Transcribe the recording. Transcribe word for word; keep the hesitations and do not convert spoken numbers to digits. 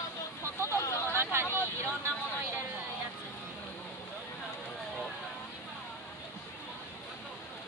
ホットドッグの中にいろんなもの入れるやつ。